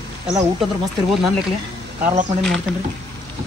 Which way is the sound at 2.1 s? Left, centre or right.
Centre.